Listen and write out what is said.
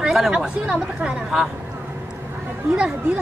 Waxaa ku siinaa, mataqaanaa? Ah. Hadiidaha.